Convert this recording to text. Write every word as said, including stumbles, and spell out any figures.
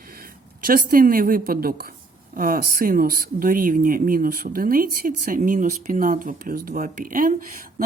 Частинний випадок синус дорівнює мінус одиниці, це мінус пі на два плюс два пі ен.